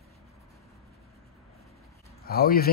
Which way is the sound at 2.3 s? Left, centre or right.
Left.